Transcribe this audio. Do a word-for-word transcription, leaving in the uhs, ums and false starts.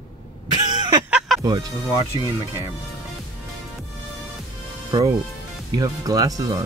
Watch. I was watching in the camera, bro. Bro, you have glasses on.